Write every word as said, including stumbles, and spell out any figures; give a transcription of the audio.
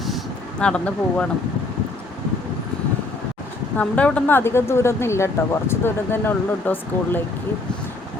നടന്ന് പോവാണ്. നമ്മുടെ ഇവിടെ നിന്ന് അധികം ദൂരമൊന്നും ഇല്ല കേട്ടോ, കുറച്ച് ദൂരം തന്നെ ഉള്ളൂ കേട്ടോ സ്കൂളിലേക്ക്.